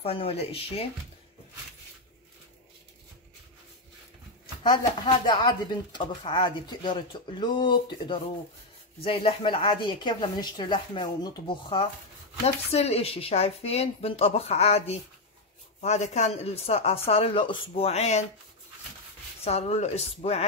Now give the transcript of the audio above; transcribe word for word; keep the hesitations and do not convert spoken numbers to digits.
ولا إشي. هذا هذا عادي بنطبخ عادي، بتقدروا تقلوه، بتقدروا زي اللحمة العادية، كيف لما نشتري لحمة ونطبخها نفس الإشي، شايفين بنطبخ عادي. وهذا كان صار له أسبوعين، صار له أسبوعين.